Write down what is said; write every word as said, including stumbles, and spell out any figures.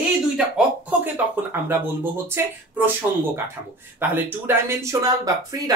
এই দুইটা অক্ষকে তখন আমরা বলবো হচ্ছে প্রসঙ্গ কাঠামো। তাহলে টু ডাইমেনশনাল বা থ্রি।